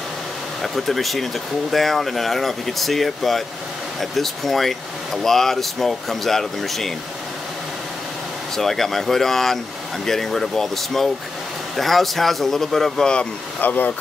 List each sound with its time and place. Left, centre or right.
0.6 s speech: centre
8.5 s speech: centre
13.6 s speech: left